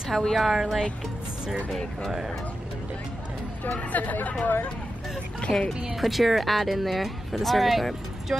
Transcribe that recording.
How we are like Survey Corps. Join the Survey Corps. Okay, put your ad in there for the Survey Corps. Join.